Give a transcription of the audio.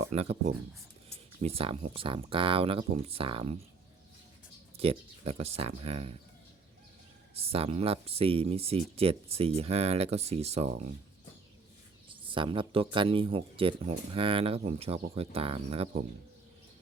นะครับผม มี 3 6 3 9 นะครับผม 3 7 แล้วก็ 3 5สำหรับ 4 มี 4 7 4 5 และก็ 4 2สำหรับตัวกันมี 6 7 6 5 นะครับผมชอบก็ค่อยตามนะครับผม